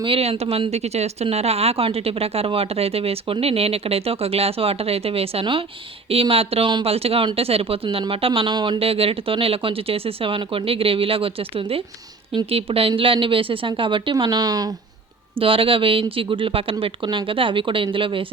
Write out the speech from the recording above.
మీరు ఎంతమందికి చేస్తున్నారో ఆ క్వాంటిటీ ప్రకారం వాటర్ అయితే వేసుకోండి. నేను ఇక్కడైతే ఒక గ్లాస్ వాటర్ అయితే వేసాను. ఈ మాత్రం పలచగా ఉంటే సరిపోతుంది అనమాట. మనం వండే గరిటెతోనే ఇలా కొంచెం చేసేసామనుకోండి గ్రేవీలాగా వచ్చేస్తుంది. ఇంక ఇప్పుడు ఇందులో అన్నీ వేసేసాం కాబట్టి మనం దోరగా వేయించి గుడ్లు పక్కన పెట్టుకున్నాం కదా, అవి కూడా ఇందులో వేసే.